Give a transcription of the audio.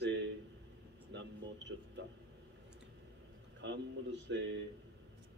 Namo Chutta. Kamurse.